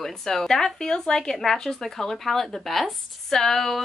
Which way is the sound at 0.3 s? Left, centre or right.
Centre.